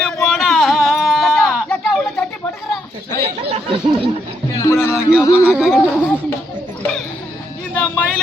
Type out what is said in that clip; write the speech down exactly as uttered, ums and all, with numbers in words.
போனா எக்கா உள்ள சட்டி படுக்கிறேன். இந்த மயில்.